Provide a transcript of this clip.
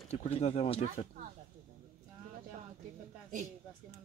Ki kote antèman te fèt? Antèman te fèt la, se paske mwen.